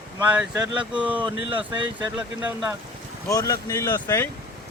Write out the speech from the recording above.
మా చెర్లకు నీళ్ళు వస్తాయి, చెర్ల కింద ఉన్న బోర్లకు నీళ్ళు వస్తాయి.